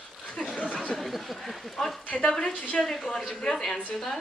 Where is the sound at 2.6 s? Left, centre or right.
Left.